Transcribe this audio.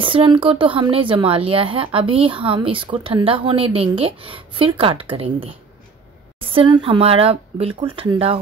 मिश्रण को तो हमने जमा लिया है, अभी हम इसको ठंडा होने देंगे, फिर काट करेंगे। मिश्रण हमारा बिल्कुल ठंडा।